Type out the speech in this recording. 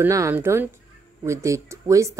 Now I'm done with the waist.